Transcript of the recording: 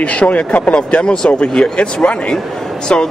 Showing a couple of demos over here. It's running. So.